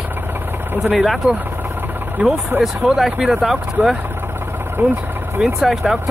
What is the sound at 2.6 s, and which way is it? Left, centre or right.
Speech, centre.